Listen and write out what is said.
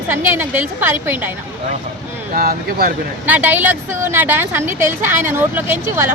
అన్నీ ఆయనకు తెలిసి పారిపోయిండు ఆయన. అందుకే పారిపోయినాడు. నా డైలాగ్స్, నా డాన్స్ అన్నీ తెలిసి ఆయన నోట్లోకించి వాళ్ళ.